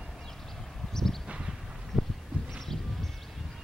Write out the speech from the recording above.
(no speech)